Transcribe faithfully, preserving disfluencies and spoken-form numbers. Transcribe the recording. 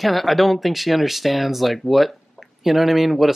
Kinda, I don't think she understands like what, you know what I mean? What a